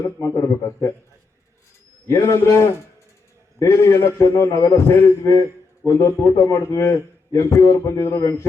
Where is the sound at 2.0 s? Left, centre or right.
Left.